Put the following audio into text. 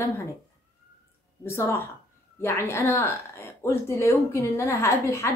هناء بصراحة. يعني أنا قلت لا يمكن ان أنا هقابل حد.